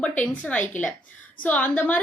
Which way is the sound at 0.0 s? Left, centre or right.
Left.